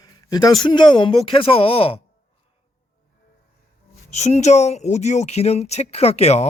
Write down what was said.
일단 순정 원복해서 순정 오디오 기능 체크할게요.